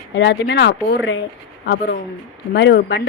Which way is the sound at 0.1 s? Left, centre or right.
Left.